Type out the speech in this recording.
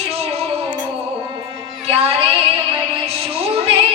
ક્યારે મળીશું?